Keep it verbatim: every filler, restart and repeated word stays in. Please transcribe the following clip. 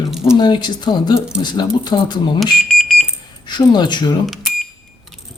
Bunların ikisi tanıdı. Mesela bu tanıtılmamış. Şunu açıyorum.